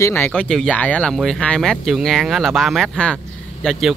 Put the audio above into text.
Chiếc này có chiều dài là 12m, chiều ngang là 3m ha. Và chiều